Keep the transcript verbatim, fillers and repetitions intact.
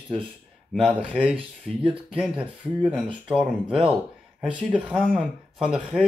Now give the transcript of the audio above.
Naar de geest viert, kent het vuur en de storm wel. Hij ziet de gangen van de geest.